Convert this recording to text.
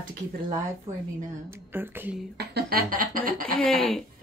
To keep it alive for me now. Okay. Hey.